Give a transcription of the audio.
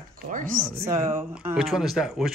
Of course. Oh, so which one is that? Which